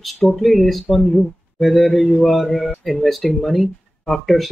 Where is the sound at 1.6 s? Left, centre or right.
Centre.